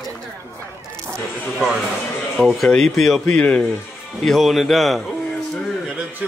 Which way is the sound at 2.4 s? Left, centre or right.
Centre.